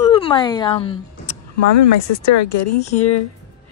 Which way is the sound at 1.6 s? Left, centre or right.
Left.